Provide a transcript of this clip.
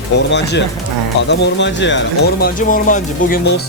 Ormancı. Adam ormancı yani. Ormancı ormancı. Bugün Wolves.